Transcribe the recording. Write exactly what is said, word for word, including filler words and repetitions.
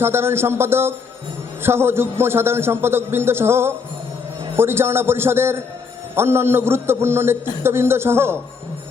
সাধারণ সম্পাদক সহ যুগ্ম সাধারণ সম্পাদকবৃন্দ সহ পরিচালনা পরিষদের অন্যান্য গুরুত্বপূর্ণ নেতৃত্ববৃন্দ সহ।